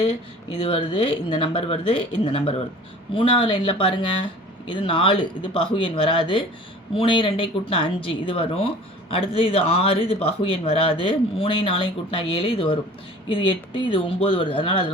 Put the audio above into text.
இது வருது, இந்த நம்பர் வருது, இந்த நம்பர் வருது. மூணாவது லைனில் பாருங்கள், இது 4, இது பகு எண் வராது. 3 2 கூட்டினா 5, இது வரும். அடுத்தது இது 6, இது பகு எண் வராது. 3 4 கூட்டினா 7, இது வரும். இது 8, இது 9 வருது. அதனால் அது.